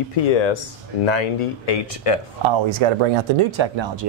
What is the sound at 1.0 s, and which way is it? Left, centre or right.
Speech, left.